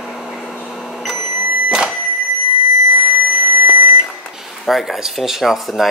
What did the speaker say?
Alright guys, finishing off the night.